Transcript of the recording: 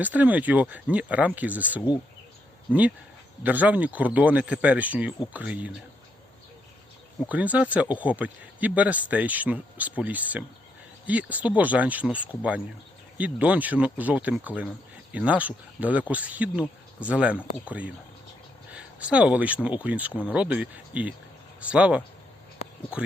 Не стримають його ні рамки ЗСУ, ні державні кордони теперішньої України. Українізація охопить і Берестейщину з Поліссям, і Слобожанщину з Кубанню, і Донщину з Жовтим Клином, і нашу далекосхідну зелену Україну. Слава величному українському народові і слава Україні!